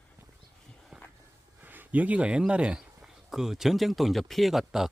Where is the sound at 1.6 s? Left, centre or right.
Right.